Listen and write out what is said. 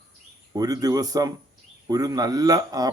ഒരു ദിവസം ഒരു നല്ല